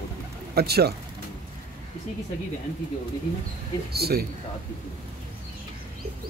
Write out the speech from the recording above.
अच्छा, इसी की सगी बहन थी जो उड़ी थी ना, सही। साथ की थी।